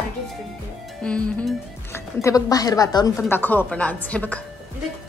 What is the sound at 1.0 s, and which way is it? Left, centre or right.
A woman's voice, centre.